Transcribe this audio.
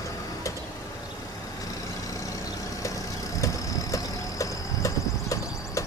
(no speech)